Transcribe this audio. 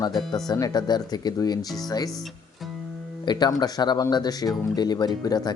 দেখতেছেন, এটা 1.5 থেকে 2 ইঞ্চি সাইজ। এটা আমরা সারা বাংলাদেশে হোম ডেলিভারি করে থাকি।